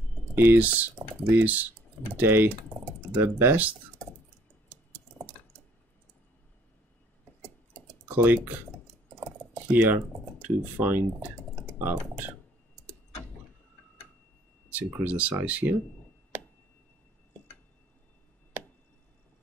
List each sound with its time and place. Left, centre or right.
0.3 s speech: right
8.1 s speech: right
9.5 s speech: right
15.0 s speech: right